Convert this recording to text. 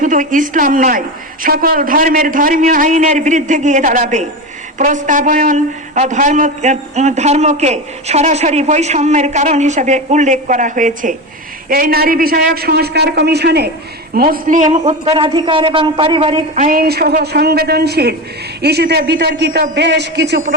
শুধু ইসলাম নয়, সকল ধর্মের ধর্মীয় আইনের বিরুদ্ধে গিয়ে দাঁড়াবে। প্রস্তাবয়ন ধর্মকে সরাসরি বৈষম্যের কারণ হিসেবে উল্লেখ করা হয়েছে। এই নারী বিষয়ক সংস্কার কমিশনে মুসলিম উত্তরাধিকার এবং পারিবারিক আইন সহ সংবেদনশীল ইস্যুতে বিতর্কিত বেশ কিছু।